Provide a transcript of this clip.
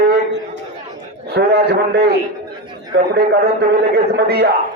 1 स्वराज मुंडे. कपडे काढून तुम्ही लगेच मध्ये या.